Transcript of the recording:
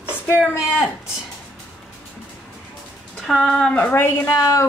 Spearmint, thyme, oregano.